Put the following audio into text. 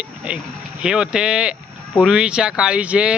हे होते पूर्वीच्या काळीचे.